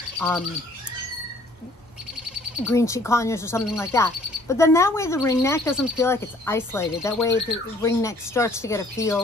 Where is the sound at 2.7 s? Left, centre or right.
Centre.